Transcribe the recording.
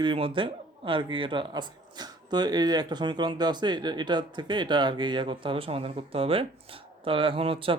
মধ্যে আর কি এটা আছে। তো এই যে একটা সমীকরণ দেওয়া আছে, এটা থেকে এটা আর কি ইয়া করতে হবে, সমাধান করতে হবে। তাহলে এখন হচ্ছে।